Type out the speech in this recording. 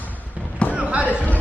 쭉 가야 돼, 쭉.